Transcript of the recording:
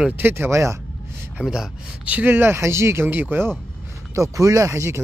테스트 해봐야 합니다. 7일날 1시 경기 있고요. 또 9일날 1시 경기.